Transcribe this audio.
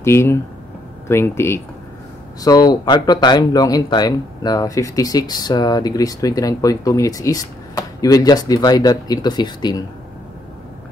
15:28. So, arc to time, long in time, na 56 degrees 29.2 minutes east, you will just divide that into 15.